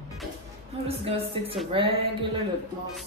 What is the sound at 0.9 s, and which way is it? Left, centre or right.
Speech, right.